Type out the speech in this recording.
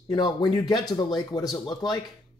You know, when you get to the lake, what does it look like?